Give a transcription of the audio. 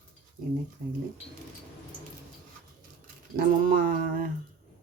ಎಣ್ಣೆ ಕಾಯಿಲಿ. ನಮ್ಮಮ್ಮ.